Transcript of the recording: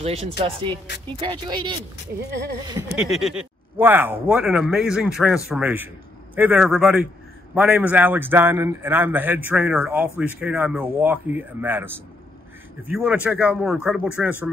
Congratulations, Dusty. You graduated. Wow, what an amazing transformation. Hey there, everybody. My name is Alex Dinan, and I'm the head trainer at Off Leash K9 Milwaukee and Madison. If you want to check out more incredible transformations,